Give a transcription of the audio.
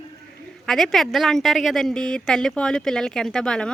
అదే పెద్దలు అంటారు కదండి, తల్లిపాలు పిల్లలకి ఎంత బలమో.